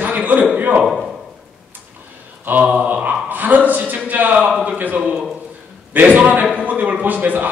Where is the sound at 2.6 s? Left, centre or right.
Right.